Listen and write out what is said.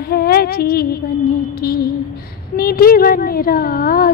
है जीवन की। निधिवन।